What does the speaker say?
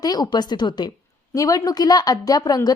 ते उपस्थित होते. निवडणुकीला अद्याप रंगत.